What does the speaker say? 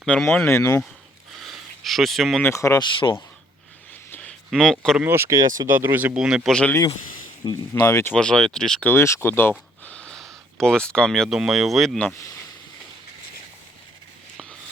Нормальний, ну щось йому не хорошо. Ну, кормёжки я сюди, друзі, був не пожалів. Навіть, вважаю, трішки лишку дав. По листкам, я думаю, видно.